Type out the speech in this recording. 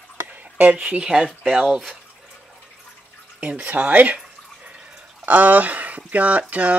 And she has bells inside. Got